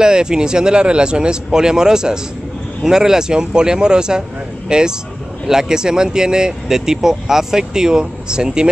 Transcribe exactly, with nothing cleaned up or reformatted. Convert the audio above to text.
La definición de las relaciones poliamorosas. Una relación poliamorosa es la que se mantiene de tipo afectivo, sentimental.